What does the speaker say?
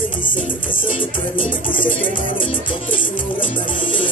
Bendice, regresa a tu pueblo, bendice a tu hermano, aporte su obra para que la